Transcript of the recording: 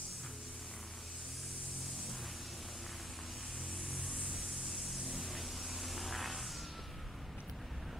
(no speech)